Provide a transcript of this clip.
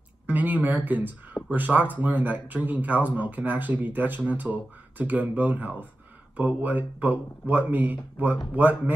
Many Americans were shocked to learn that drinking cow's milk can actually be detrimental to good bone health. But what may